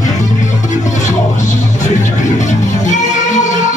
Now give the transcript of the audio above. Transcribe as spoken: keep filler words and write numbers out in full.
Flawless victory.